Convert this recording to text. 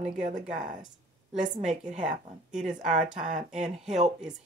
Together, guys. Let's make it happen. It is our time and help is